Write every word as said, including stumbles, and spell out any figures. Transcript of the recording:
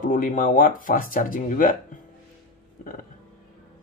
puluh lima watt fast charging juga. Nah.